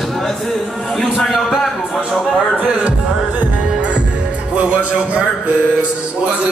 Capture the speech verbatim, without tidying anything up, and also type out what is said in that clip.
You turn your back, what was your purpose? What was your purpose? Was it